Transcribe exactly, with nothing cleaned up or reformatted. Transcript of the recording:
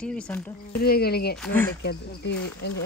TV ಉಂಟು. ಇರುವೆಗಳಿಗೆ ನೋಡ್ಲಿಕ್ಕೆ ಅದು ಟಿವಿ.